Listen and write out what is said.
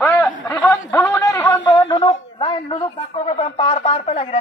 Ribbon, blue né ribbon bé nunuk line nunuk dakko bé par par pé lagi.